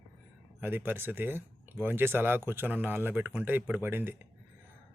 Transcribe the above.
అది పరిస్థితి. భోంచేసి అలా కూర్చొని ఆన్లో పెట్టుకుంటే ఇప్పుడు పడింది.